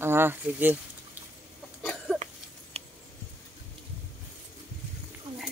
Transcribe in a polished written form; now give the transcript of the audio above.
Ah, sige.